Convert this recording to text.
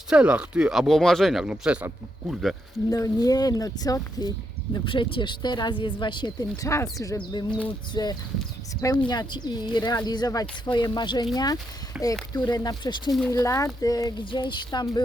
Celach, ty, albo o marzeniach, no przestań, kurde. No nie, no co ty? No przecież teraz jest właśnie ten czas, żeby móc spełniać i realizować swoje marzenia, które na przestrzeni lat gdzieś tam były.